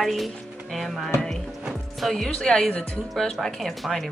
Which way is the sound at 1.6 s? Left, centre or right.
Centre.